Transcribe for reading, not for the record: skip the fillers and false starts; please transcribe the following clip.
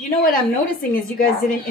You know what I'm noticing is you guys didn't